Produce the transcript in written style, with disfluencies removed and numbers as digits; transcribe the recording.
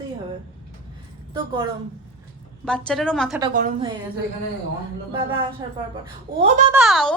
হবে তো গরম, বাচ্চাটারও মাথাটা গরম হয়ে গেছে। বাবা আসার পর পর। ও বাবা, ও।